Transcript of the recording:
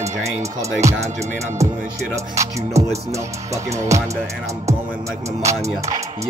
Jane called that ganja, man, I'm doing shit up. You know it's no fucking Rwanda, and I'm going like Nemanja.